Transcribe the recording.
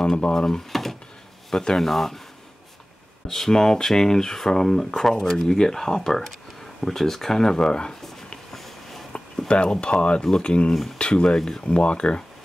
On the bottom, but they're not. A small change from Crawler, you get Hopper, which is kind of a Battlepod looking two-leg walker.